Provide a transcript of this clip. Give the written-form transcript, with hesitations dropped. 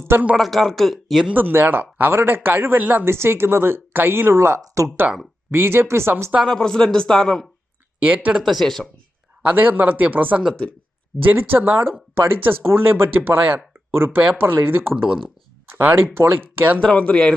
പുത്തൻ പണക്കാർക്ക് എന്തും നേടാം. അവരുടെ കഴിവെല്ലാം നിശ്ചയിക്കുന്നത് കയ്യിലുള്ള തുട്ടാണ്. BJP സംസ്ഥാന പ്രസിഡന്റ് സ്ഥാനം ഏറ്റെടുത്ത ശേഷം അദ്ദേഹം നടത്തിയ പ്രസംഗത്തിൽ ജനിച്ച നാടും പഠിച്ച സ്കൂളിനെയും പറ്റി പറയാൻ ഒരു പേപ്പറിൽ എഴുതി കൊണ്ടുവന്നു. ആടിപ്പൊളി കേന്ദ്രമന്ത്രിയായിരുന്നു.